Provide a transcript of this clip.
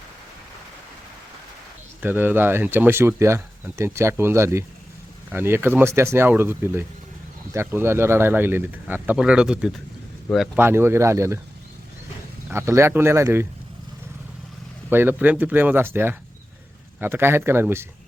तर ह्यांच्या म्हशी होत्या आणि त्यांची आठवण झाली आणि एकच म्हस त्यासनी आवडत होती लय. ते आठवण झाल्यावर रडायला लागलेली. आत्ता पण रडत होतीत, डोळ्यात पाणी वगैरे आलेलं. आता लय आठवण यायला लागली. पहिलं प्रेम ते प्रेमच असते हा. आता काय आहेत का नाही म्हशी?